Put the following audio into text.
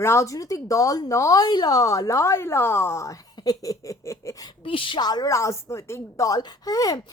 রাজনৈতিক দল নয় লাইলা, বিশাল রাজনৈতিক দল। হ্যাঁ।